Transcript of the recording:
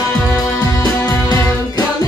I'm coming.